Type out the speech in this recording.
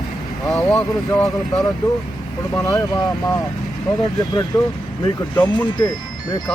ఆ అవాకులు చవాకులు పేలద్దు. ఇప్పుడు మా సోదరుడు చెప్పినట్టు మీకు దమ్ముంటే మేము.